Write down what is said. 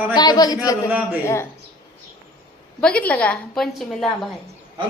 काय बघितलं तर? लांब आहे. बघितलं का? पंचमी लांब आहे.